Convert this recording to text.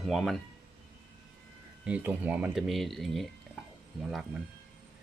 หัวมัน นี่ตรงหัวมันจะมีอย่างนี้ หัวหลักมัน